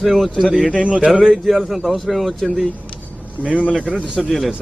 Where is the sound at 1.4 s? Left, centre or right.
Centre.